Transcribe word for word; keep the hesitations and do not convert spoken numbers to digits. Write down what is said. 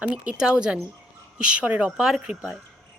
আমি এটাও জানি ঈশ্বরের অপার কৃপায়।